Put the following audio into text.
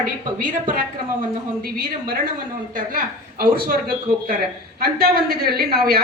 ವೀರ ಪರಾಕ್ರಮವನ್ನು ಹೊಂದಿ ವೀರ ಮರಣವನ್ನು ಹೊಂದ್ತಾರಲ್ಲ, ಅವ್ರು ಸ್ವರ್ಗಕ್ಕೆ ಹೋಗ್ತಾರೆ. ಅಂತ ಒಂದಿದ್ರಲ್ಲಿ ನಾವು.